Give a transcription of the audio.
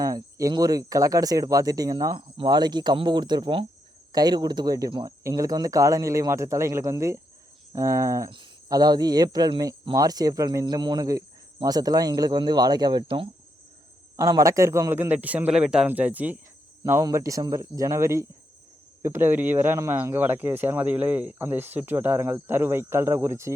எங்கள் ஊர் களக்காடு சைடு பார்த்துட்டிங்கன்னா வாழைக்கு கம்பு கொடுத்துருப்போம், கயிறு கொடுத்து வெட்டியிருப்போம். எங்களுக்கு வந்து காலநிலை மாற்றத்தால் எங்களுக்கு வந்து அதாவது April May, March April May இந்த 3 மாதத்துல எங்களுக்கு வந்து வாழைக்காய் வெட்டும். ஆனால் வடக்க இருக்கவங்களுக்கு இந்த டிசம்பரில் வெட்ட ஆரம்பிச்சாச்சு. நவம்பர், டிசம்பர், ஜனவரி, பிப்ரவரி வரை நம்ம அங்கே வடக்கு சேரன்மாதேவியில் அந்த சுற்று வட்டாரங்கள் தருவை, கல்றக்குறிச்சி.